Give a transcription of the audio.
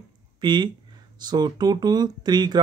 P. So 2 to 3 gram.